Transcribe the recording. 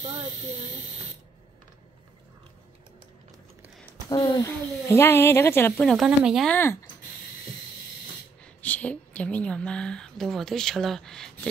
Mày ra để có thể là bữa nào con nó mày ra. Sẽ cho mình nhỏ mà tôi vào tôi sợ là.